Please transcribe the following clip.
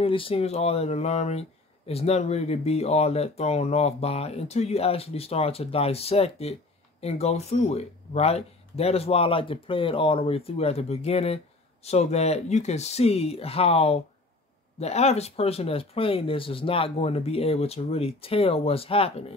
Really seems all that alarming. It's nothing really to be all that thrown off by until you actually start to dissect it and go through it, right? That is why I like to play it all the way through at the beginning so that you can see how the average person that's playing this is not going to be able to really tell what's happening.